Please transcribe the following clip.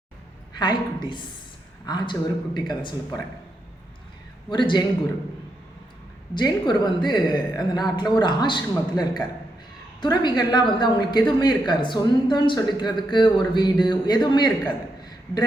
Hi குட்டீஸ், ஆச்சு ஒரு குட்டி கதை சொல்ல போகிறேன். ஒரு ஜென் குரு வந்து அந்த நாட்டில் ஒரு ஆசிரமத்தில் இருக்கார். துறவிகள்லாம் வந்து அவங்களுக்கு எதுவுமே இருக்காது, சொந்தம்னு சொல்லிக்கிறதுக்கு ஒரு வீடு எதுவுமே இருக்காது.